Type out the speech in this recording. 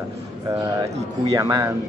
i cui amanti.